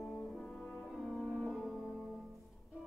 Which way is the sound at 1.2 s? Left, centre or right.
Centre.